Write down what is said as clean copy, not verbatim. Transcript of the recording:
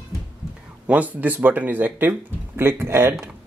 Once this button is active, click add.